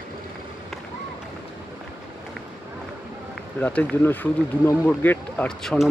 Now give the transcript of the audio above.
রাতের জন্য শুধু 2 নম্বর গেট আর 6 নম্বর।